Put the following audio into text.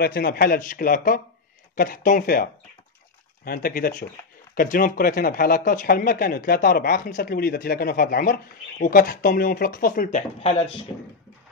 كريتينه بحال هذا الشكل هكا، كتحطهم فيها. ها انت كي تشوف كديرهم في كريتينه بحال هكا، شحال ما كانوا 3 4 5 الوليدات الا كانوا في هذا العمر، وكتحطهم لهم في القفص لتحت بحال هذا الشكل.